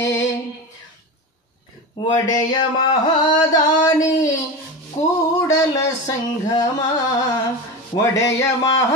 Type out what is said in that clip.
Odeya ಮಹಾದಾನಿ Kudala Sangama, Odeya.